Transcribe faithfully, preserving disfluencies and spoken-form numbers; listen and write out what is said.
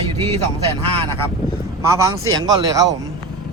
อยู่ที่สองแสนห้านะครับ มาฟังเสียงก่อนเลยครับผม